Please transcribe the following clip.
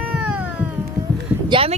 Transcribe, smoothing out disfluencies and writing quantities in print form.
Jamie.